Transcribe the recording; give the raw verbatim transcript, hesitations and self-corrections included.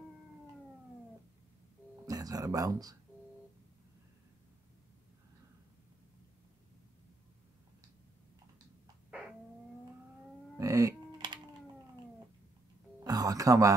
That's out of bounds. Hey. Oh, come on.